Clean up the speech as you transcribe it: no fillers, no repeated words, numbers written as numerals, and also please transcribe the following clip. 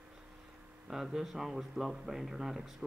This song was blocked by Internet Explorer.